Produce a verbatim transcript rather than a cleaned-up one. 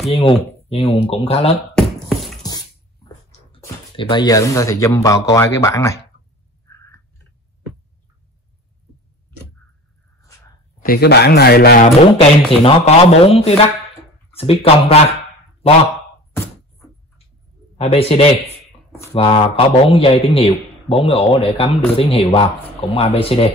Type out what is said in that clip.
Dây nguồn, dây nguồn cũng khá lớn. Thì bây giờ chúng ta sẽ zoom vào coi cái bảng này. Thì cái bảng này là bốn kênh, thì nó có bốn cái rắc speakon ra loa a bê xê đê và có bốn dây tín hiệu, bốn cái ổ để cắm đưa tín hiệu vào cũng a bê xê đê.